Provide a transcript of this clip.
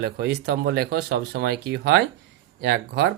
লেখো। স্তম্ভ লেখো সবসময় কি হয়? এক ঘর।